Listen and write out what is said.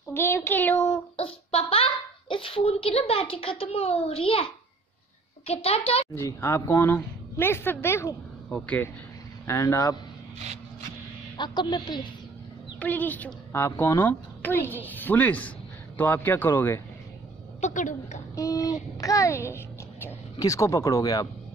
Game खेलूं। उस पापा, इस फोन की ना बैटरी खत्म हो रही है। कहता जी, आप कौन हो? मैं सब्बे हूँ। ओके, एंड आप? आपको मैं पुलिस। पुलिस हूँ। आप कौन हो? पुलिस। पुलिस। तो आप क्या करोगे? पकड़ूंगा। किसको पकड़ोगे आप?